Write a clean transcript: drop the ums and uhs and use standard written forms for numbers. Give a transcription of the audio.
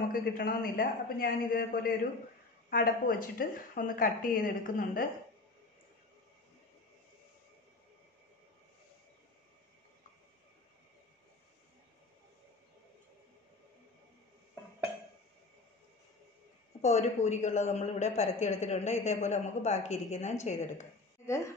നമുക്ക് കിട്ടണമെന്നില്ല. അപ്പം ഞാൻ ഇതേപോലെ ഒരു അടപ്പ് വെച്ചിട്ട് ഒന്ന് കട്ട് ചെയ്തെടുക്കുന്നുണ്ട്. അപ്പോൾ ഒരു പൂരിക്കുള്ളത് നമ്മളിവിടെ പരത്തിയെടുത്തിട്ടുണ്ട്. ഇതേപോലെ നമുക്ക് ബാക്കിയിരിക്കുന്നത് ചെയ്തെടുക്കാം. ഇത്